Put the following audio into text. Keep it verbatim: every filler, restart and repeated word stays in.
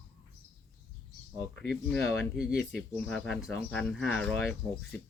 ออกคลิปเมื่อวันที่ ยี่สิบ กุมภาพันธ์ สองพันห้าร้อยหกสิบ